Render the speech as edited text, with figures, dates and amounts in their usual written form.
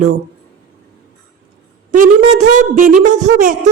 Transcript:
বেণীমাধব, বেণীমাধব এত